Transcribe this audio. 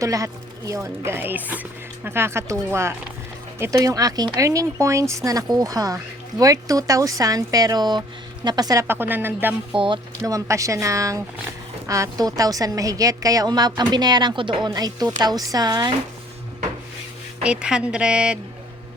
Ito lahat yon, guys. Nakakatuwa. Ito yung aking earning points na nakuha. Worth 2,000 pero napasarap ako na ng dampot. Lumampas siya ng 2,000 mahigit. Kaya ang binayaran ko doon ay 2,800.